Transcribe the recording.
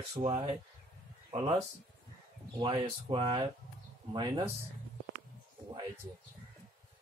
Xy plus y square minus yz।